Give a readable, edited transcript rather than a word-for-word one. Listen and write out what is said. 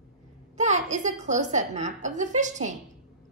That is a close-up map of the fish tank.